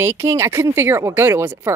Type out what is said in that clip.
Making. I couldn't figure out what goat it was at first.